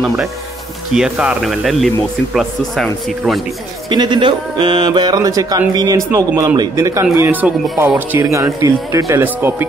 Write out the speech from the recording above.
നമ്മുടെ Kia കാർണിവലിന്റെ limousine plus 7 seater വണ്ടി. പിന്നെ ഇതിന്റെ വേറെ എന്താ വെച്ചാൽ കൺവീനിയൻസ് നോക്കുമ്പോൾ, നമ്മൾ ഇതിന്റെ കൺവീനിയൻസ് നോക്കുമ്പോൾ പവർ സ്റ്റിയറിംഗ് ആണ്, ടിൽറ്റ് ടെലസ്കോപ്പിക്.